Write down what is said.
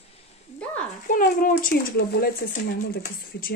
Da. Punem vreo 5 globulețe, sunt mai mult decât suficient.